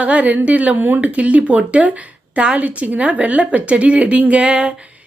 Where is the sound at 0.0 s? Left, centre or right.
Right.